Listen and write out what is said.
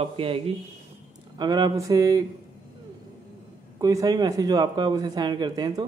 आपकी आएगी। अगर आप उसे कोई सा भी मैसेज जो आपका आप उसे सेंड करते हैं तो।